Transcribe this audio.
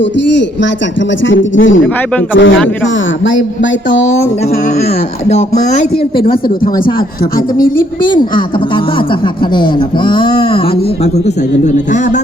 ที่มาจากธรรมชาติจริงๆ เดี๋ยวให้เบิ่งกรรมการพี่น้อง ค่ะใบตองนะคะดอกไม้ที่มันเป็นวัสดุธรรมชาติ ครับผม อาจจะมีริบบิ้นกรรมการก็อาจจะหักคะแนน ครับผม อันนี้ บางคนก็ใส่เงินด้วยนะครับ บาง